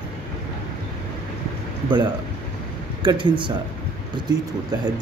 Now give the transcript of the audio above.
बड़ा कठिन सा प्रतीत होता है।